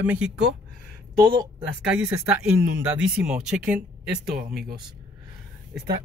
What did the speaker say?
México, todas las calles está inundadísimo. Chequen esto, amigos. Está